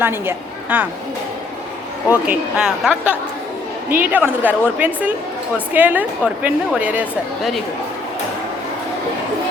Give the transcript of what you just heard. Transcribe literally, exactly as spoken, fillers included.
நீங்கள். ஆ, ஓகே. ஆ, கரெக்டாக நீட்டாக கொண்டு வந்திருக்காரு. ஒரு பென்சில், ஒரு ஸ்கேலு, ஒரு பென்னு, ஒரு eraser. Very good.